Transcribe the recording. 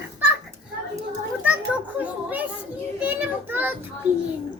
Bak burada 9 5 indirim 4000.